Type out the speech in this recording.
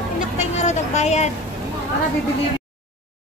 Innak pay ngarud agbayad. Tara, bibili.